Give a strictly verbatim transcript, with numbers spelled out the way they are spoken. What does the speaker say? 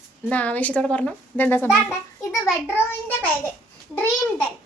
എന്നാ ആവേശത്തോടെ പറഞ്ഞു, ഇതെന്താ സംഭവം? ഇതാണ്ട്, ഇത് ബെഡ്റൂമിന്റെ പേര് ഡ്രീം ഡെൻ.